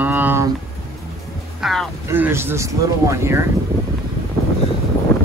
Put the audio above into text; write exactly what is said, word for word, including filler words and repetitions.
Um, ow, and there's this little one here.